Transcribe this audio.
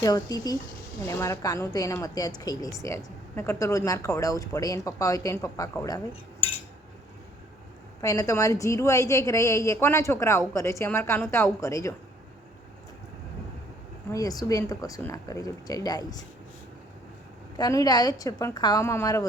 જતી હતી અને મારા કાનું તો એના મતે જ ખાઈ લેશે આજે, નકર તો રોજ મારે ખવડાવવું જ પડે. એને પપ્પા હોય તો એને પપ્પા ખવડાવે, પણ એને તો મારે જીરું આવી જાય કે રહી આવી જાય. કોના છોકરા આવું કરે છે? અમારા કાનું તો આવું કરે જો. હા, યશુબેન તો કશું ના કરે છે, બિચારી ડાઈ છે. કાનું ડાયો જ છે, પણ ખાવામાં અમારે.